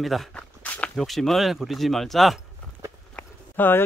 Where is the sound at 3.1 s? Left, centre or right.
Centre.